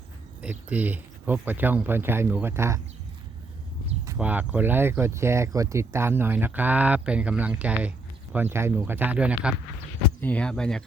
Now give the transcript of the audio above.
FC พบกับช่องพรชัยหมูกระทะ ฝากกดไลค์กดแชร์กดติดตามหน่อยนะครับ เป็นกำลังใจพรชัยหมูกระทะด้วยนะครับ นี่ครับบรรยากาศ